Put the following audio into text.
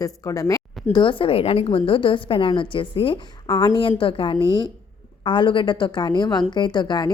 చేసుకోవడమే. దోశ వేయడానికి ముందు దోశ పెనాన్ని వచ్చేసి ఆనియన్తో కానీ, ఆలుగడ్డతో కానీ, వంకాయతో కానీ.